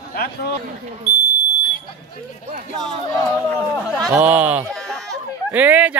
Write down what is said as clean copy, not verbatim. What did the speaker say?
Satu. Oh.